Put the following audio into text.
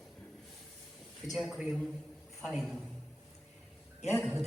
Подякуємо файно. Як.